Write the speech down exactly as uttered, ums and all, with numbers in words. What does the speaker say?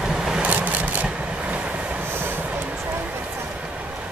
勁傷國際。